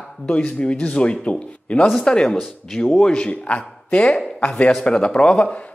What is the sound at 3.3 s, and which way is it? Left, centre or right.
Speech, left.